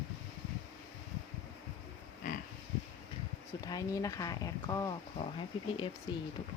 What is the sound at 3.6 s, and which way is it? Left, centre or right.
Speech, centre.